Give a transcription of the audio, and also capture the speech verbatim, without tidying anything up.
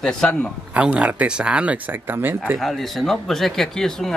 Artesano. A un artesano, exactamente. Ajá, dice, no, pues es que aquí es un